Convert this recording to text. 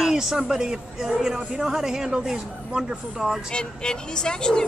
He's somebody, you know, if you know how to handle these wonderful dogs. And he's actually